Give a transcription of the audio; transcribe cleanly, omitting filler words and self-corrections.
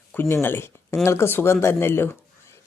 കുഞ്ഞുങ്ങളെ, നിങ്ങൾക്ക് സുഖം തന്നെയല്ലോ?